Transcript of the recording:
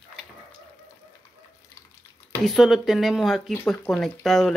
Y solo tenemos aquí pues conectado la